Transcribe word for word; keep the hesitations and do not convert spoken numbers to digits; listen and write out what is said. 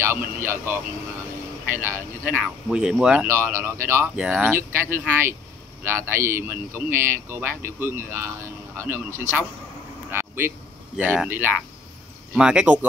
Vợ mình bây giờ còn hay là như thế nào, nguy hiểm quá. Mình lo là lo cái đó. Dạ. Thứ nhất, cái thứ hai là tại vì mình cũng nghe cô bác địa phương ở nơi mình sinh sống là không biết, dạ. Tại vì mình đi làm mà cái cuộc.